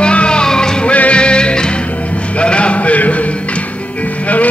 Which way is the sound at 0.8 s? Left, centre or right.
Left.